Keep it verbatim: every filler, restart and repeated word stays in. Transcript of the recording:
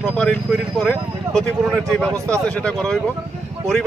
Proper ইনকোয়ারির পরে ক্ষতিপূরণের যে ব্যবস্থা আছে সেটা করা হইব। পরিবার।